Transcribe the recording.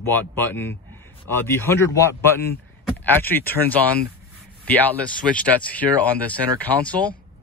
Watt button. The 100 watt button actually turns on the outlet switch that's here on the center console.